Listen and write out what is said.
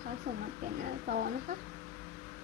ค่ะส่งมาเปลี่ยนหน้าจอนะคะ